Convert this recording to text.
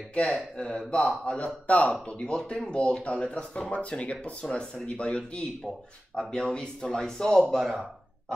Che va adattato di volta in volta alle trasformazioni che possono essere di vario tipo. Abbiamo visto la isobara,